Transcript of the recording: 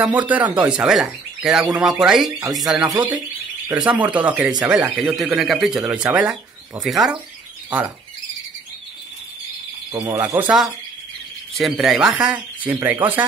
Han muerto eran dos Isabelas. Queda alguno más por ahí, a ver si salen a flote. Pero se han muerto dos que era Isabelas, que yo estoy con el capricho de los Isabelas. Pues fijaros, ahora. Como la cosa, siempre hay bajas, siempre hay cosas.